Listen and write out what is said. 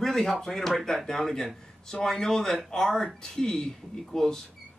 Really helps. I'm going to write that down again. So I know that RT equals